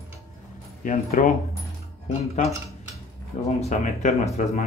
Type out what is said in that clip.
Ya entró junta. Luego vamos a meter nuestras